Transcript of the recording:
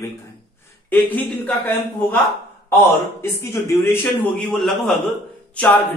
Camp. एक ही दिन का कैंप होगा और इसकी जो ड्यूरेशन होगी वो लगभग 4 घंटे।